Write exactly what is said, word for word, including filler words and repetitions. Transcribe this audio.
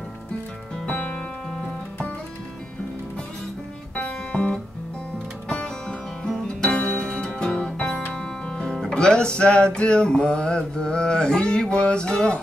Bless our dear mother, he was her.